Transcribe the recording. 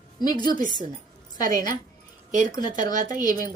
మీకు చూపిస్తున్నా, సరేనా? ఏరుకున్న తర్వాత ఏమేమి.